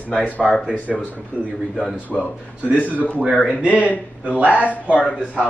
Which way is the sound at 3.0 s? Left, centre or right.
Left.